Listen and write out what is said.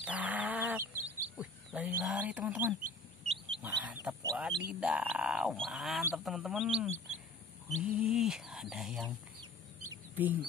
Mantap. Wih, lari-lari teman-teman. Mantap, wadidaw, mantap teman-teman. Wih, ada yang pink.